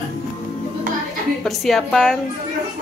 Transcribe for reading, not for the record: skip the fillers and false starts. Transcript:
Persiapan.